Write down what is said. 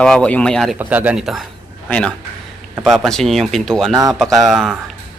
Kawawa yung may-ari pagka ganito. Ayun o. Napapansin niyo yung pintuan. Napaka